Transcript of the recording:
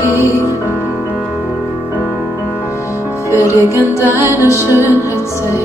Würde gern deine Schönheit sehen.